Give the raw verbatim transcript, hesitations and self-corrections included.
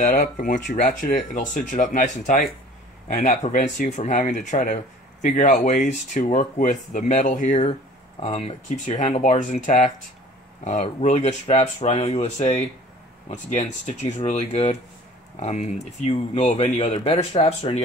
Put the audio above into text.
That up, and once you ratchet it, it'll cinch it up nice and tight, and that prevents you from having to try to figure out ways to work with the metal here. Um, it keeps your handlebars intact. Uh, really good straps, Rhino U S A. Once again, stitching's really good. Um, if you know of any other better straps or any